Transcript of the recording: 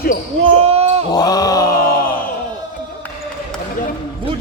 우와! 와.